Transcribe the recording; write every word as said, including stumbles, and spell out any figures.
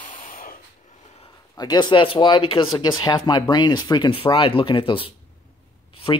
I guess that's why, because I guess half my brain is freaking fried looking at those freaking.